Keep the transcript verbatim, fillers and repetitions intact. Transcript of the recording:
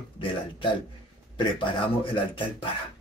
Del altar. Preparamos el altar para.